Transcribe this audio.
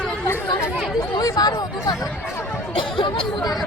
2 12 দুবার।